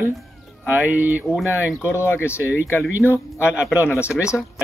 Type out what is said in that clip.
Hay una en Córdoba que se dedica al vino, perdón, a la cerveza.